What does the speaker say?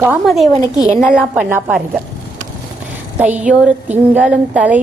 காமதேவனுக்கு என்னெல்லாம் பண்ணா பாருங்க. தையோரு திங்களும் தலை.